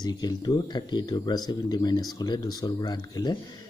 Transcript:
Equal to 38ৰ পৰা 70 minus কৰিলে, 10ৰ পৰা 8 গ'লে।